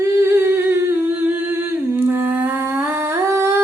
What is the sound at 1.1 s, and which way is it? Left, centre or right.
Humming, right.